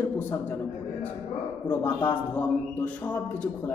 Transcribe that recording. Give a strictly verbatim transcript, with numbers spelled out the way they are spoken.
পোশাক যেন পরে আছে, পুরো বাতাস ধোয়া মুক্ত, সব কিছু খোলা।